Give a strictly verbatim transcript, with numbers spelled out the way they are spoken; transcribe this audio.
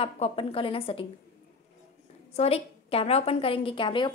आपको ओपन कर लेना setting, sorry camera open करेंगे। कैमरे।